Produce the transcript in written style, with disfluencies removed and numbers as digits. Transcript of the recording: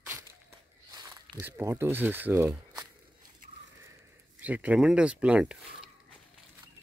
This pothos is it's a tremendous plant.